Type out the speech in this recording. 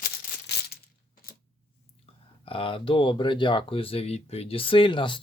Добре, дякую за відповіді. Сильна.